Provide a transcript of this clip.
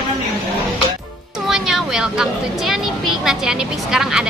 Semuanya, welcome to Ciani Peak. Nah, Ciani Peak sekarang ada